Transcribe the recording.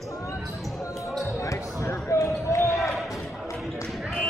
Nice serve.